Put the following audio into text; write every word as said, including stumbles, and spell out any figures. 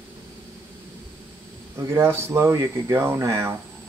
Look at how slow you could go now.